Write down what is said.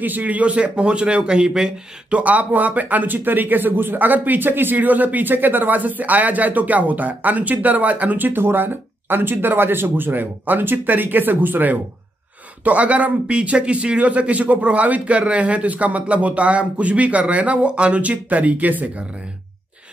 की सीढ़ियों से पहुंच रहे हो कहीं पे, तो आप वहां पे अनुचित तरीके से घुस रहे। अगर पीछे की सीढ़ियों से पीछे के दरवाजे से आया जाए तो क्या होता है? अनुचित दरवाजा, अनुचित हो रहा है ना, अनुचित दरवाजे से घुस रहे हो, अनुचित तरीके से घुस रहे हो। तो अगर हम पीछे की सीढ़ियों से किसी को प्रभावित कर रहे हैं तो इसका मतलब होता है हम कुछ भी कर रहे हैं ना, वो अनुचित तरीके से कर रहे हैं।